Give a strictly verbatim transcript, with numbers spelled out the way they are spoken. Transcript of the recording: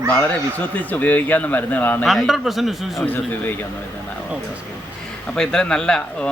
വളരെ വിശ്വസിച്ച് ഉപയോഗിക്കാവുന്ന മരുന്നുകളാണ്. ഹൺഡ്രഡ് പെർസെന്റ് വിശ്വസിച്ചു. വിശ്വസിച്ച് ഉപയോഗിക്കാവുന്ന മരുന്നുകളാണ്. Okay okay. അപ്പോൾ ഇത്രയും നല്ല.